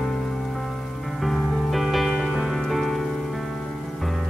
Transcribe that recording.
(no speech)